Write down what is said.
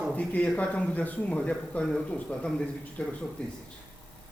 Тільки яка там буде сума, я поки не готов сказати, там десь від 400 тисяч.